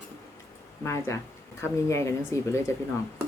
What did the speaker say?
มาจ้ะคำใหญ่ๆกันจังซี่ไปเลยจ้ะพี่น้อง